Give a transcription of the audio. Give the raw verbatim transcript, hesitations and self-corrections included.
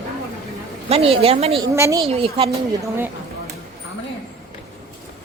มานี่เดี๋ยวมานี่มานี่อยู่อีกคันนึงอยู่ตรงนี้ ถามมานี่